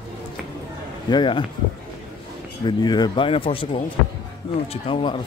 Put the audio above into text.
Ja. Ik ben hier bijna vaste klant. Nou, het zit nou wel aardig.